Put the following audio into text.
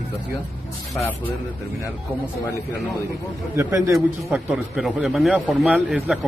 Situación para poder determinar cómo se va a elegir al nuevo dirigente. Depende de muchos factores, pero de manera formal es la